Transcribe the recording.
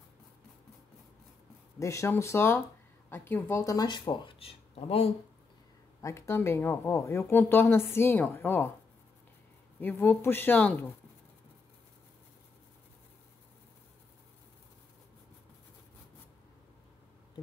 Deixamos só aqui em volta mais forte, tá bom? Aqui também, ó, ó, eu contorno assim, ó, ó, e vou puxando.